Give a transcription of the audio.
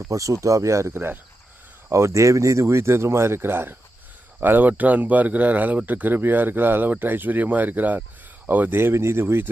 பரிசுத்தாவியா இருக்கிறார். அவர் தேவநீதி உயிர்த்தெழுதலுமா இருக்கிறார். அளவற்ற அன்பா இருக்கிறார், அளவற்ற கிருபையா இருக்கிறார், அளவற்ற ஐஸ்வர்யமா இருக்கிறார். அவர் தேவ நீதி உயிர்த்து.